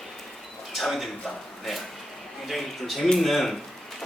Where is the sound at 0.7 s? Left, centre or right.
Centre.